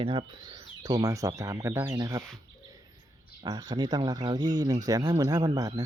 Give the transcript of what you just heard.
นะครับ โทรมาสอบถามกันได้นะครับ คันนี้ตั้งราคาไว้ที่ 155,000 บาทนะ